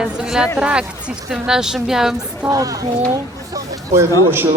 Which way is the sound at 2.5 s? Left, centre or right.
Right.